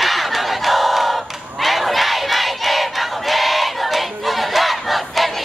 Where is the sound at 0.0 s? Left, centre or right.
Centre.